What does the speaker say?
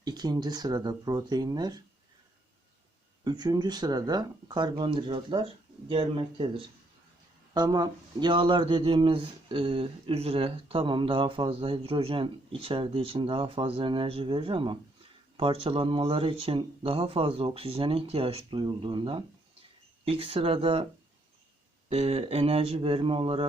İkinci sırada proteinler, üçüncü sırada karbonhidratlar gelmektedir. Ama yağlar dediğimiz üzere tamam daha fazla hidrojen içerdiği için daha fazla enerji verir ama parçalanmaları için daha fazla oksijene ihtiyaç duyulduğundan ilk sırada enerji verme olarak.